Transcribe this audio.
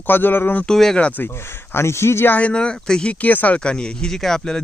काजूला तो वेगळाच आहे. आणि ही जी आहे ना, तर ही केसाळकानी आहे. ही जी काय आपल्याला.